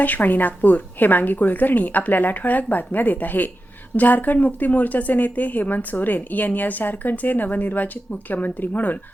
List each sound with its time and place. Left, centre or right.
0.0 s speech: left